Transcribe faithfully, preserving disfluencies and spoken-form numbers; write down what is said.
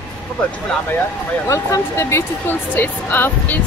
تفضل تشوف العبايات عبايات. Welcome to the beautiful streets of East.